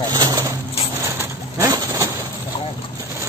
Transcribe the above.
Hah?